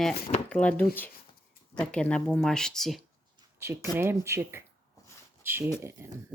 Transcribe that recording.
Кладуть таке на бумажці, чи кремчик, чи.